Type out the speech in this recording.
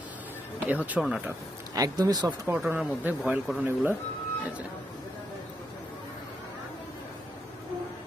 এ হচ্ছে ওড়নাটা, একদমই সফট কটনের মধ্যে, ভয়েল কটন এগুলো। এই যে।